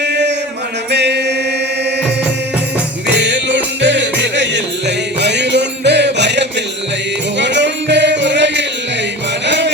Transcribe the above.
மனமே. வேலுண்டு வினையில்லை, மயிலுண்டு பயமில்லை, புகழுண்டு குறையில்லை மனமே.